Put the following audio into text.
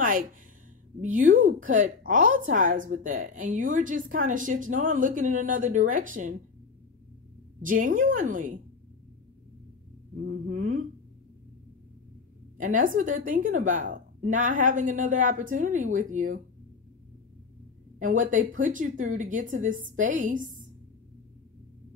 Like, you cut all ties with that and you were just kind of shifting on, looking in another direction. Genuinely. And that's what they're thinking about. Not having another opportunity with you and what they put you through to get to this space.